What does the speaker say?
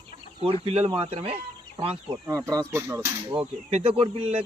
కోడి పిల్లలు మాత్రమే ట్రాన్స్పోర్ట్. ట్రాన్స్పోర్ట్ నడుస్తుంది. ఓకే, పెద్ద కోడి పిల్లలకి.